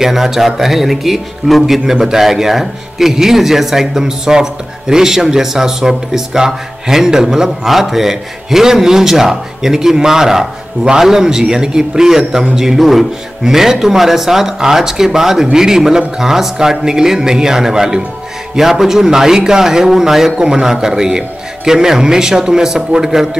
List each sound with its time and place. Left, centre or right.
0.0 s speech: centre